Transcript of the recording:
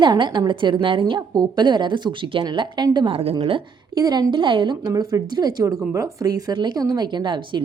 ഇതാണ് നമ്മൾ ചെറുനാരങ്ങ പൂപ്പൽ വരാതെ സൂക്ഷിക്കാനുള്ള രണ്ട് മാർഗ്ഗങ്ങൾ. ഇത് രണ്ടിലായാലും നമ്മൾ ഫ്രിഡ്ജിൽ വെച്ച് കൊടുക്കുമ്പോൾ ഫ്രീസറിലേക്കൊന്നും വയ്ക്കേണ്ട ആവശ്യമില്ല.